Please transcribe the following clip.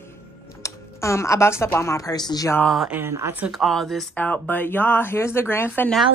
I boxed up all my purses, y'all, and I took all this out. But y'all, here's the grand finale.